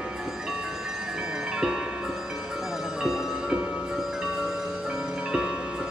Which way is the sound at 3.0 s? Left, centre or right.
Centre.